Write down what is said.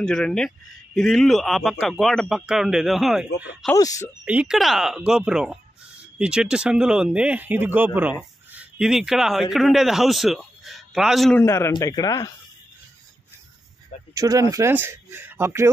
చూడండి, ఇది ఇల్లు, ఆ పక్క గోడ పక్క ఉండేది హౌస్. ఇక్కడ గోపురం ఈ చెట్టు సందులో ఉంది. ఇది గోపురం. ఇది ఇక్కడ ఉండేది హౌస్. రాజులు ఉన్నారంట ఇక్కడ. చూడండి ఫ్రెండ్స్, అక్కడ.